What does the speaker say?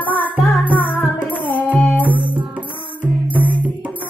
माता नाम है।